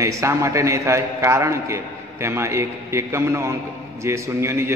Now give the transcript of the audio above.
શા માટે નહીં થાય? કારણ કે તેમાં એક એકમનો અંક જે શૂન્યની જે